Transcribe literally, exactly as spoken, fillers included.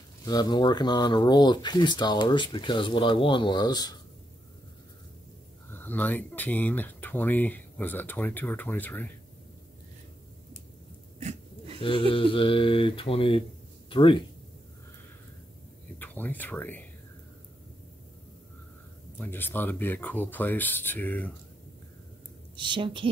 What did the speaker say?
I've been working on a roll of peace dollars because what I won was nineteen, twenty, what is that, twenty-two or twenty-three? It is a twenty-three. A twenty-three. I just thought it'd be a cool place to Showcase.